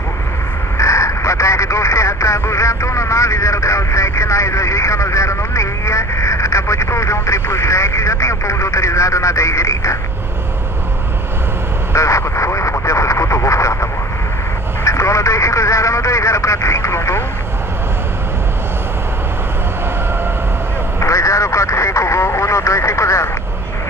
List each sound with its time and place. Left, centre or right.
0.7 s speech: left
11.9 s vehicle: left
14.9 s speech: left
21.0 s speech: left